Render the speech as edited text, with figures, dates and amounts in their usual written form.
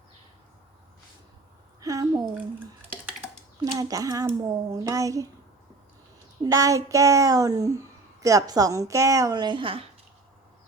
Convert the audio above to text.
5 โมง น่าจะ5 โมงได้แก้วเกือบ2 แก้วเลยค่ะ